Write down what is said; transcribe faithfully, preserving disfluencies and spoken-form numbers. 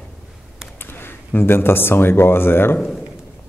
Indentação é igual a zero.